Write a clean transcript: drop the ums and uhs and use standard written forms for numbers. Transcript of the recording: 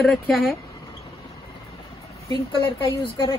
रखा है, pink colour का यूज कर।